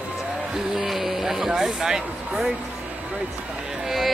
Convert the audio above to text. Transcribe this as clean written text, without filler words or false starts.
Yes. Guys, it's great, great stuff.